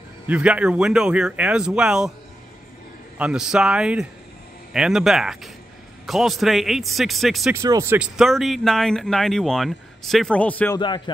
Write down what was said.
You've got your window here as well on the side and the back. Call us today, 866-606-3991, saferwholesale.com.